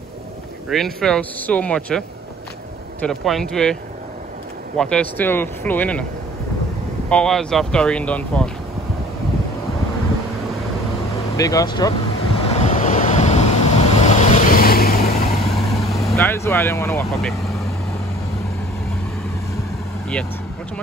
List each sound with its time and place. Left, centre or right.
0.7 s speech: centre
4.7 s speech: centre
7.1 s speech: centre
11.3 s speech: centre
12.4 s vehicle: left
15.8 s vehicle: centre
16.2 s speech: centre
17.1 s speech: centre